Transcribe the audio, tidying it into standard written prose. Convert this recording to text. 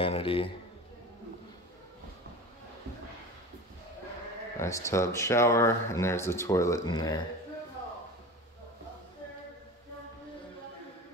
Vanity. Nice tub shower, and there's a toilet in there.